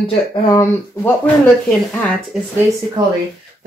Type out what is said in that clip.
What we're looking at is basically